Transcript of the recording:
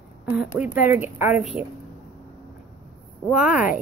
We better get out of here. Why?